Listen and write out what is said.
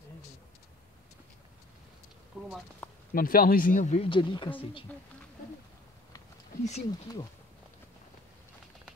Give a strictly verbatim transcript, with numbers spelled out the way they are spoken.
Mano, tem uma luzinha verde ali, cacete. Ali em cima aqui, ó.